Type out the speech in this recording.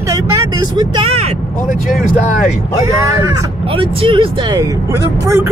Monday Madness with Dad. On a Tuesday. Hi guys. On a Tuesday with a brew.